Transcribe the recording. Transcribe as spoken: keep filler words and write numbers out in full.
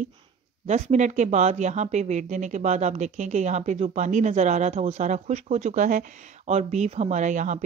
दस मिनट के बाद यहाँ पे वेट देने के बाद आप देखें कि यहाँ पे जो पानी नज़र आ रहा था वो सारा खुश्क हो चुका है और बीफ हमारा यहाँ पे।